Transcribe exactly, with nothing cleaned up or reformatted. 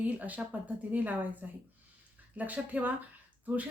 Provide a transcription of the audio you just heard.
येईल अशा पद्धतीने लावायचं आहे. लक्षात ठेवा, तुळशी.